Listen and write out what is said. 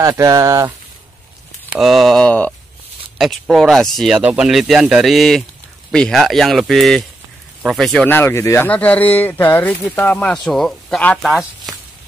Ada eksplorasi atau penelitian dari pihak yang lebih profesional gitu ya. Karena dari kita masuk ke atas.